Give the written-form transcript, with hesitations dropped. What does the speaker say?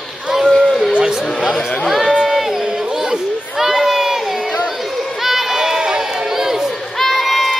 Allez, rouge! Allez, rouge! Allez, rouge!